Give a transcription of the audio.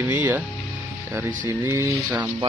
Ini ya, dari sini sampai.